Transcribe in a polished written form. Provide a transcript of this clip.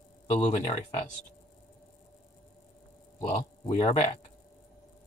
The Luminary Fest. Well, we are back.